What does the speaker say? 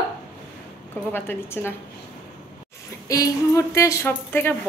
Cocoa পাত্তা দিচ্ছে না। এই মুহূর্তে সব থেকে।